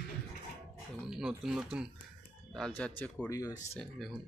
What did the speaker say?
দেখুন নতুন নতুন ডাল ছাড়ছে, কড়িও এসছে দেখুন।